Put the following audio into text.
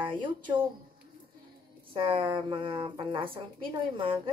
YouTube, sa mga panlasang Pinoy, mga